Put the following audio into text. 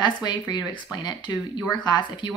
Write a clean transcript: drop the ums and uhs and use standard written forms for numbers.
Best way for you to explain it to your class if you